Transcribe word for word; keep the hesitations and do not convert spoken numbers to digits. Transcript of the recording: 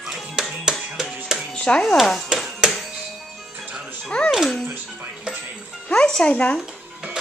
Shyla. Hi. Hi, Shyla.